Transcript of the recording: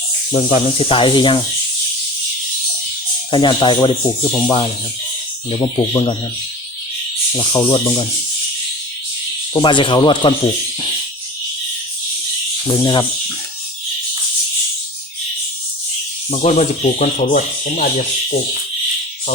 เบิ่งก่อนมันสิตายสิยัง คันย้านตายก็บ่ได้ปลูกคือผมว่าแหละครับ เดี๋ยวผมปลูกเบิ่งก่อนครับ แล้วเข้าลวดเบิ่งก่อน ผมอาจจะเข้าลวดก่อนปลูก เบิ่งนะครับ บางคนว่าจะปลูกก่อนเข้าลวด ผมอาจจะปลูก